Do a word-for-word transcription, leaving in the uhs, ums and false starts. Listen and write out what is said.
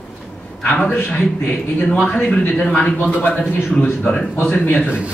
আমাদের সাহিত্যে এই যে নোয়াখালী বিরোধিতা মানিক বন্দ্যোপাধ্যায় থেকে শুরু হয়েছে, ধরেন হোসেন মিয়া চরিত্র।